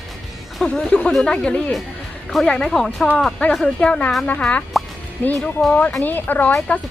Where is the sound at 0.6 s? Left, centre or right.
Centre.